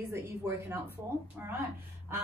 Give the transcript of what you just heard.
That you've woken up for, all right?